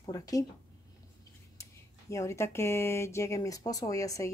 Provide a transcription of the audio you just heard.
Por aquí. Y ahorita que llegue mi esposo voy a seguir.